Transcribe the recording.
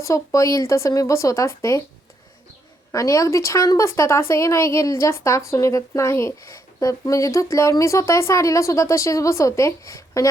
सोपं येईल तसं मी बसवत असते आणि अगदी छान बसतात. असंही नाही की जास्त आकसून येतात, नाही. तर म्हणजे धुतल्यावर मी स्वतः साडीला सुद्धा तसेच बसवते आणि.